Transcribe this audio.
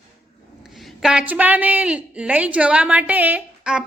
કાચબાને લઈ જવા માટે.